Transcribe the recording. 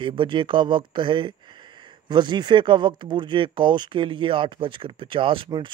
बजे का वक्त है। वजीफ़े का वक्त बुर्ज कौस के लिए 8:50।